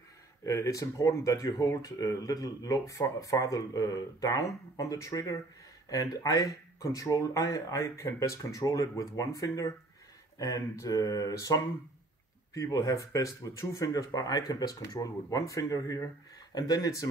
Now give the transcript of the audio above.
It's important that you hold a little farther down on the trigger, and I can best control it with one finger, and some people have best with two fingers, but I can best control it with one finger here. And then it's